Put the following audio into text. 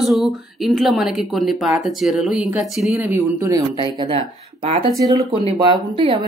ఇంట్లో మనకి కొన్ని పాత చీరలు ఇంకా చినిగినవి ఉంటూనే ఉంటాయి కదా. పాత చీరలు కొన్ని బాగుంటే ఎవరి